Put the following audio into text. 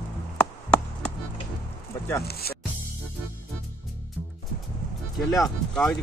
बच्चा चेलेआ, कागज।